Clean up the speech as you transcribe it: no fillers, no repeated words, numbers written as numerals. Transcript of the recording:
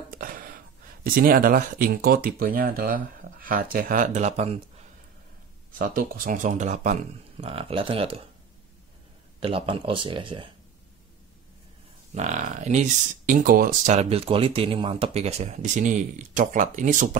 Di sini adalah Ingco, tipenya adalah HCH 81008. Nah, kelihatan nggak tuh? 8 oz ya guys ya. Nah, ini Ingco secara build quality ini mantap ya guys ya. Di sini coklat, ini super.